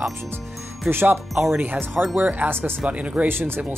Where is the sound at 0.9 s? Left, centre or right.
Right.